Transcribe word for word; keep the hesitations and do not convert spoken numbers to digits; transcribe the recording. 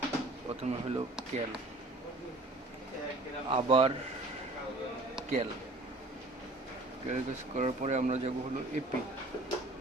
প্রথমে হলো ক্যাল, আবার ক্যাল। ক্যাল কাজ করার পরে আমরা যাব হলো এপি।